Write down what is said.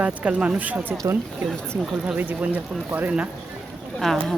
আজকাল মানুষ সচেতন, কেউ উচ্ছৃঙ্খলভাবে জীবনযাপন করে না।